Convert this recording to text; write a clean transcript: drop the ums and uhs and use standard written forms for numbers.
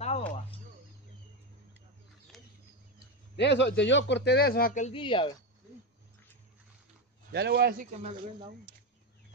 De eso, yo corté de esos aquel día. Ya le voy a decir que me lo venda uno.